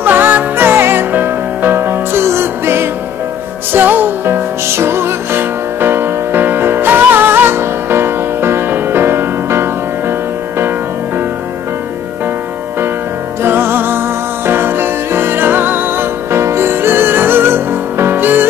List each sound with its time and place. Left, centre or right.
0.0 s music: right
3.7 s music: right
4.6 s music: right
13.4 s music: right